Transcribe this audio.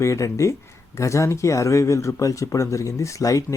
అండి. గజానికి 60,000 రూపాయలు చెప్పడం జరిగింది. స్లైట్.